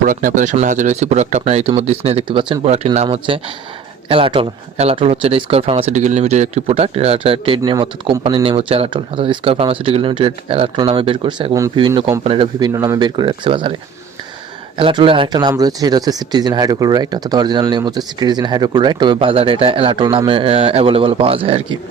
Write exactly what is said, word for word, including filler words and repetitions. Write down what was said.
Product নিয়ে আপনাদের সামনে হাজির হয়েছি। প্রোডাক্ট আপনারা ইতিমধ্যে স্ক্রিনে দেখতে পাচ্ছেন। প্রোডাক্টটির নাম হচ্ছে অ্যালাট্রল। অ্যালাট্রল হচ্ছে এটা square pharmaceutical limited একটি প্রোডাক্ট। এটা ট্রেড নেম অর্থাৎ কোম্পানির নেম হচ্ছে অ্যালাট্রল, অর্থাৎ square pharmaceutical limited অ্যালাট্রল নামে বের করছে এবং বিভিন্ন কোম্পানিরা বিভিন্ন নামে বের করে রাখছে বাজারে। অ্যালাট্রলের আরেকটা নাম রয়েছে, সেটা হচ্ছে সিট্রিজিন হাইড্রোক্লোরাইড, অর্থাৎ অরিজিনাল নেম হচ্ছে সিট্রিজিন হাইড্রোক্লোরাইড, তবে বাজারে এটা অ্যালাট্রল নামে অ্যাভেলেবল পাওয়া যায় আর কি।